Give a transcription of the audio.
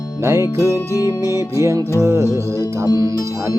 ในคืนที่มีเพียงเธอกับฉัน